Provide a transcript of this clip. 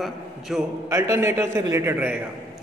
जो अल्टरनेटर से रिलेटेड रहेगा।